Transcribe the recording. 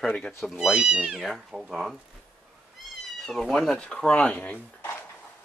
Try to get some light in here. Hold on. So the one that's crying.